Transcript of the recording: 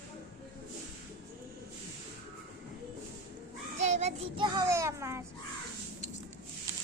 যে এবার দিতে হবে আমার।